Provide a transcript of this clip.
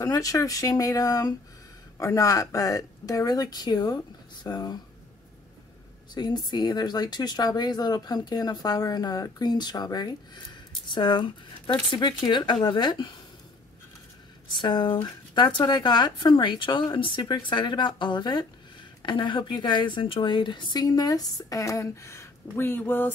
I'm not sure if she made them or not, but they're really cute. So you can see there's like two strawberries, a little pumpkin, a flower, and a green strawberry. So that's super cute. I love it. So that's what I got from Rachel. I'm super excited about all of it. And I hope you guys enjoyed seeing this, and we will